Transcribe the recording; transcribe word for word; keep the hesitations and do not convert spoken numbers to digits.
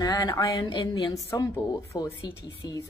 And I am in the ensemble for C T C's.